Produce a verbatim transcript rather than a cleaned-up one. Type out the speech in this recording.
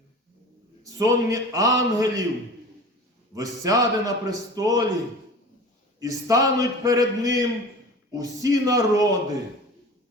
Сонмі ангелів восяде на престолі, і стануть перед ним усі народи.